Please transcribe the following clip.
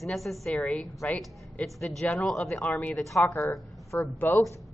Necessary, right? It's the general of the army, the talker, for both.